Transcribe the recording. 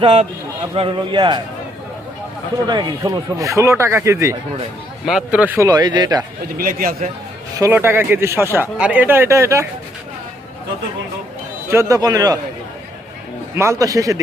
আপনার হলো 16 টাকা কেজি, 16 16। টাকা কেজি, মাত্র 16। এই যে এটা ওই যে বিলাতি আছে। 16 টাকা কেজি শশা। আর এটা এটা এটা 14-15। 14-15। মাল তো শেষের।